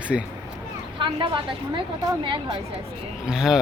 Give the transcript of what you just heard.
ঠান্ডা বাতাস, মনে হয় কোথাও মেঘ হয়েছে আজকে। হ্যাঁ।